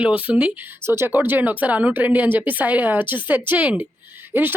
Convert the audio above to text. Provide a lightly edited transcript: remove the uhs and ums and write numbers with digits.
వస్తుంది. So checkout చేయండి ఒకసారి, అను ట్రెండీ అని చెప్పి సెర్చ్ చేయండి. ఇన్స్టా.